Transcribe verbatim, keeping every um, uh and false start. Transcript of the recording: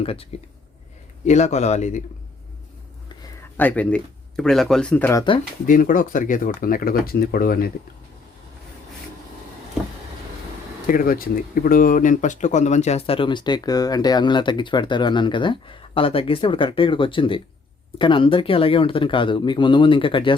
ఖర్చుకి ఇలా కొలవాలి. ఇది అయిపోయింది. ఇప్పుడు ఇలా కొలిసిన తర్వాత దీన్ని కూడా ఒకసారి గీత కొట్టుకుంది. ఎక్కడికి వచ్చింది పొడవు అనేది ఇక్కడికి వచ్చింది. ఇప్పుడు నేను ఫస్ట్లో కొంతమంది చేస్తారు మిస్టేక్, అంటే అంగుళం తగ్గించి పెడతారు అన్నాను కదా, అలా తగ్గిస్తే ఇప్పుడు కరెక్ట్గా ఇక్కడికి వచ్చింది. కానీ అందరికీ అలాగే ఉంటుందని కాదు, మీకు ముందు ముందు ఇంకా కట్ చేస్తారు.